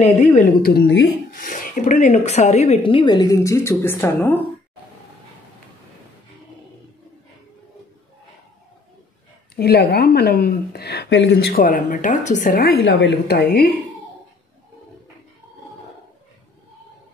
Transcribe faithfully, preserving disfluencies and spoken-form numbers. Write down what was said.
అనేది వెలుగుతుంది. ఇప్పుడు నేను ఒకసారి వీటిని వెలిగించి చూపిస్తాను. ఇలాగా మనం వెలిగించుకోవాలన్నమాట. చూసారా, ఇలా వెలుగుతాయి.